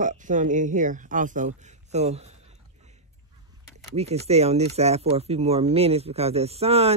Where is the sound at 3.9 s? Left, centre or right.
Centre.